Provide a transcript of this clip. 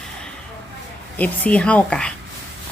FC เฮากะ